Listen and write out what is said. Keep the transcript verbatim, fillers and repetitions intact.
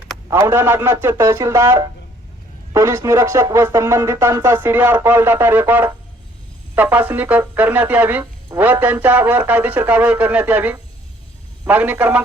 औंढा नागनाथचे तहसीलदार, police निरीक्षक व संबंधितांचा C D R call data record तपासणी कर- करण्यात यावी व त्यांच्यावर कायदेशीर कारवाई करण्यात यावी. मागणी क्रमांक.